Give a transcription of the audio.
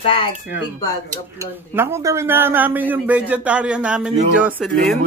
Bags, big bags of laundry. Naku, gawin na namin yung vegetarian namin ni Jocelyn.